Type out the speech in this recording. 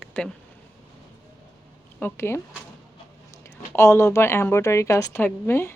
ওকে, all over embroidery কাজ থাকবে।